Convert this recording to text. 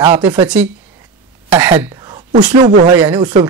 عاطفة أحد. أسلوبها يعني أسلوب.